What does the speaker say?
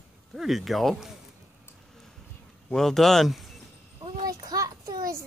There you go. Well done. Oh, I cut through his